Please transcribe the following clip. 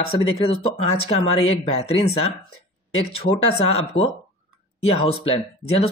आप सभी देख रहे हैं दोस्तों आज का हमारे एक बेहतरीन सा एक छोटा सा आपको ये हाउस प्लान। जी हाँ।